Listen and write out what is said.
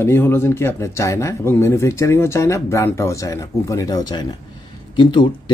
হলো যেন কি আপনার চায়না, এবং ম্যানুফ্যাকচারিংও চায়না, ব্র্যান্ডটাও চায়না, কোম্পানিটাও চায়না। কিন্তু।